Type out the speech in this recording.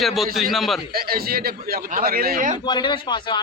32 নম্বর।